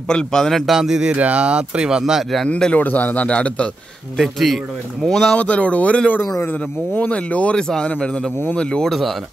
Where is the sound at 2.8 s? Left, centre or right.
Left.